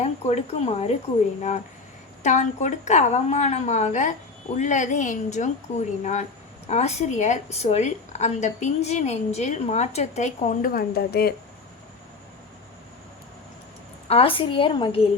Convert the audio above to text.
கொடுக்குமாறு கூறினான். தான் கொடுக்க அவமானமாக உள்ளது என்றும் கூறினான். ஆசிரியர் சொல் அந்த பிஞ்சு நெஞ்சில் மாற்றத்தைக் கொண்டு வந்தது. ஆசிரியர் மகிழ்வு.